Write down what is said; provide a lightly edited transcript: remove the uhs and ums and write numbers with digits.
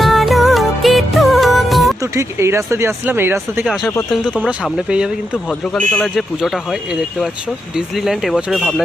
তো ঠিক এই রাস্তা দিয়ে আসলাম, এই রাস্তা থেকে আসার পর কিন্তু তোমরা সামনে পেয়ে যাবে কিন্তু ভদ্রকালীতলার যে পুজোটা হয়, এ দেখতে পাচ্ছ ডিজনিল্যান্ড এবছরের ভাবনা।